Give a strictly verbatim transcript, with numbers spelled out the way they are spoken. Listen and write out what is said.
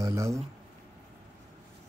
De lado.